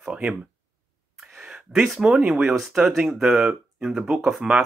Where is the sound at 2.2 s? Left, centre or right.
Right.